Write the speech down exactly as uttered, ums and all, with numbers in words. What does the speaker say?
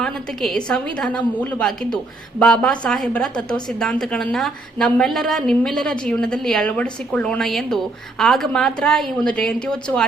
ಸಮಾನತೆಗೆ ಸಂವಿಧಾನ ಮೂಲವಾಗಿದ್ದು, ಬಾಬಾ ಸಾಹೇಬರ ತತ್ವ ಸಿದ್ಧಾಂತಗಳನ್ನು ನಮ್ಮೆಲ್ಲರ ನಿಮ್ಮೆಲ್ಲರ ಜೀವನದಲ್ಲಿ ಅಳವಡಿಸಿಕೊಳ್ಳೋಣ ಎಂದು, ಆಗ ಮಾತ್ರ ಈ ಒಂದು ಜಯಂತ್ಯೋತ್ಸವ.